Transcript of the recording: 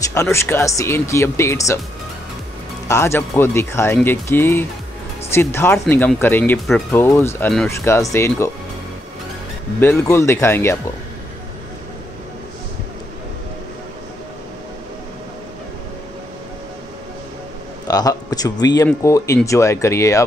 अनुष्का सेन की अपडेट्स आज आपको दिखाएंगे कि सिद्धार्थ निगम करेंगे प्रपोज अनुष्का सेन को, बिल्कुल दिखाएंगे आपको। आहा, कुछ वीएम को एंजॉय करिए आप।